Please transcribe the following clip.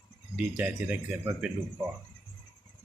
ดีใจที่ได้เกิดมาเป็นลูกพ่อ